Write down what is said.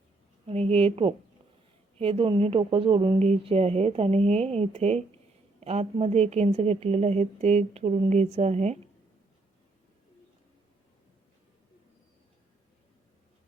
आणि हे टोक, हे दोन्ही टोकं जोडून घ्यायची आहेत आणि हे इथे आतमध्ये 1 इंच घेतलेलं आहे ते जोडून घ्यायचं आहे.